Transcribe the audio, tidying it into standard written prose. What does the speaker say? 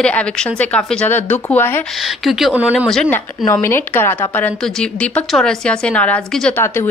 Eviction से काफ़ी ज़्यादा दुख हुआ है क्योंकि उन्होंने मुझे नॉमिनेट करा था। परंतु दीपक चौरसिया से नाराज़गी जताते हुए।